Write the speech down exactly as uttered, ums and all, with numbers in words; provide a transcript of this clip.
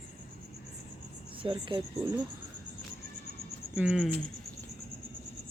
సొరకాయ పూలు.